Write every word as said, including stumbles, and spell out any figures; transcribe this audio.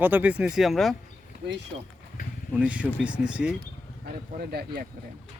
কত পিস নিছি আমরা? উনিশশো। উনিশশো পিস নিছি। আরে পরে ইয়া করেন।